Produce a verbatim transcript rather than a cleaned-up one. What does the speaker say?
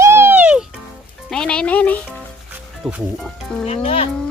ไหนไหนไหนไหน ตัวผู้ อืม